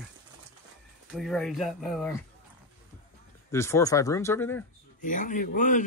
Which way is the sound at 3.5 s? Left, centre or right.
Centre.